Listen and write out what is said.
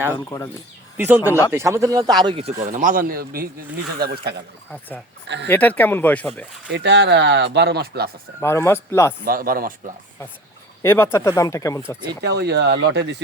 দহন করা যায়। পিছন থেকে লাতে, সামনে থেকে লাতে আরো কিছু করবে না, মাঝা নিচে যা বসে থাকা যায়। আচ্ছা, এটার কেমন বয়স হবে? এটার 12 মাস প্লাস আছে। 12 মাস প্লাস। 12 মাস প্লাস। আচ্ছা, এই বাচ্চাটার দামটা কেমন চাচ্ছে? এটা ওই লটে দিছি।